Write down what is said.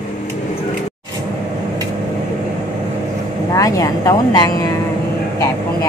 Đó, giờ anh Tú đang kẹp con gà.